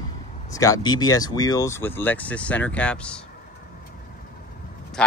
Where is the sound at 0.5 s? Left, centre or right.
Centre.